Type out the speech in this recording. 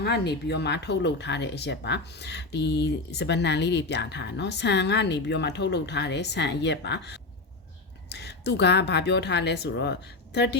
ကနေပြီးတော့မှထုတ်လုပ်ထားတဲ့အရက်ပါ။ဒီစပနံလေးတွေပြထားနော်ဆန်ကနေပြီးတော့မှထုတ်လုပ်ထားတဲ့ဆန်အရက်ပါ။သူကဘာပြောထားလဲဆိုတော့30